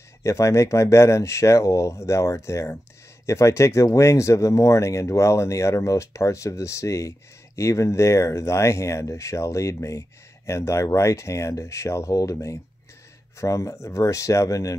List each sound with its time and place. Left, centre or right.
0.2 s speech: left